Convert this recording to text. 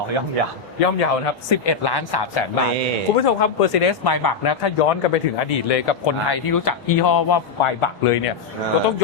ย่อมเยา ย่อมเยานะครับ 11 ล้าน3แสนบาท นี่ คุณผู้ชมครับ Mercedes Maybach นะถ้าย้อนกันไปถึงอดีตเลยกับคนไทยที่รู้จักยี่ห้อว่า Maybach เลยเนี่ยเราต้อง